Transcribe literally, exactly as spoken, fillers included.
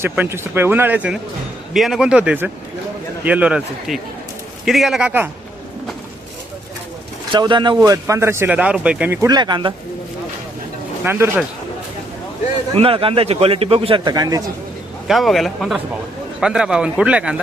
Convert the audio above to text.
पंचवीस रुपये. उन्हाळ्याचे ना? बियाणं कोणतं होतं याचं? येलोराचं. ठीक. किती गेला काका? चौदा नव्वद. पंधराशेला दहा रुपये कमी. कुठला आहे कांदा? नांदूरचाच. उन्हाळा कांद्याची क्वालिटी बघू शकता कांद्याची. काय बघायला? पंधराशे बावन्न. पंधरा बावन्न. कुठला आहे कांदा?